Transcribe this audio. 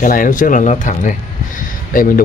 Cái này lúc trước là nó thẳng này, đây mình đục.